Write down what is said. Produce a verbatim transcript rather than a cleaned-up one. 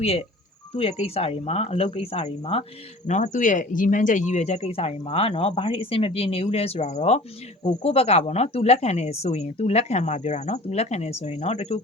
ရဲ့သူ့ရဲ့ကိစ္စတွေမှာအလုပ်ကိစ္စတွေမှာနော်သူ့ရဲ့ရည်မှန်းချက်ရည်ရွယ်ချက်ကိစ္စတွေမှာနော်ဘာတွေအဆင်မပြေနေဘူးလဲဆိုတာတော့ဟိုကိုယ့်ဘက်ကပေါ့နော်သူလက်ခံတယ်ဆိုရင်သူလက်ခံမှာပြောတာနော်သူလက်ခံတယ်ဆိုရင်နော်တချို့။